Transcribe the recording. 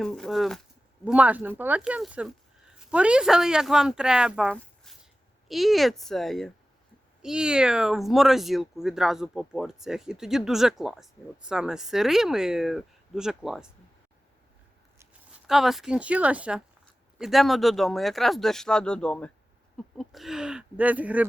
Бумажним полотенцем. Порізали, як вам треба. І це є. І в морозилку відразу по порціях. І тоді дуже класні. От саме сирими дуже класні. Кава скінчилася, ідемо додому. Якраз дійшла додому. Десь гриби.